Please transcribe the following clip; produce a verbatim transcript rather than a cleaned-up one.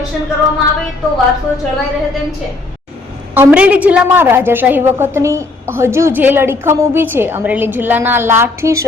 કરવામાં આવે તો વારસો જળવાઈ રહે તેમ છે. અમરેલી જિલ્લામાં રાજાશાહી વખતની હજુ જેલ અડીખમ ઊભી છે. અમરેલી જિલ્લાના લાઠી.